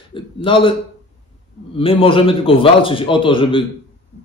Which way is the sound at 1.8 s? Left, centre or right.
Centre.